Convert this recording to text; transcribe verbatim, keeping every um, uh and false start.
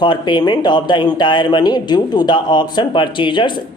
For payment of the entire money due to the auction purchasers.